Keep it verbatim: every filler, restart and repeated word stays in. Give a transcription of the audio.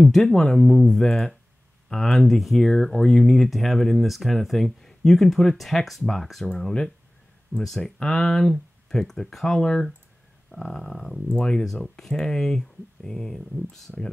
You did want to move that onto here, or you needed to have it in this kind of thing, you can put a text box around it. I'm gonna say on, pick the color, uh, white is okay, and oops, I gotta